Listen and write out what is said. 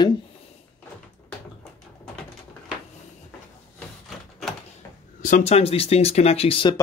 Sometimes these things can actually sit